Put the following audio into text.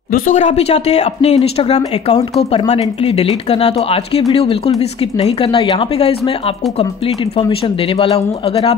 दोस्तों अगर आप भी चाहते हैं अपने इंस्टाग्राम अकाउंट को परमानेंटली डिलीट करना तो आज की वीडियो बिल्कुल भी स्किप नहीं करना। यहाँ पे गाइज मैं आपको कंप्लीट इन्फॉर्मेशन देने वाला हूँ। अगर आप